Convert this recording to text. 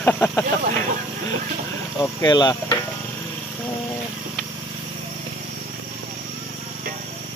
Okeylah.